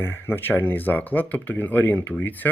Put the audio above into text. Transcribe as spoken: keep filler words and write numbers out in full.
Навчальний заклад, тобто він орієнтується.